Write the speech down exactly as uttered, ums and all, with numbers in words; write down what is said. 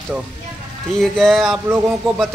तो ठीक है, आप लोगों को बता।